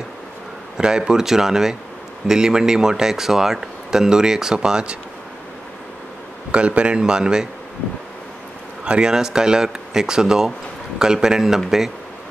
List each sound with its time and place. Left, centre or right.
0.7 s speech: centre
6.5 s speech: right
8.8 s speech: centre